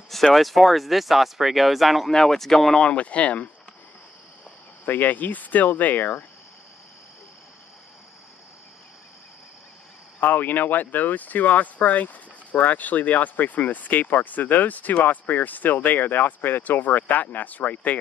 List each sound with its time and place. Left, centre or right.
0.1 s speech: centre
2.0 s speech: centre
2.8 s speech: left
4.8 s speech: left
10.2 s speech: left